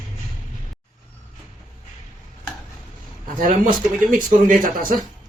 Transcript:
आता ह्याला मस्तपैकी मिक्स करून घ्यायचं आता असं.